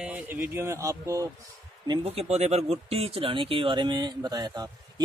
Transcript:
Video में आपको नींबू के पौधे पर गुट्टी चढ़ाने के बारे में बताया था।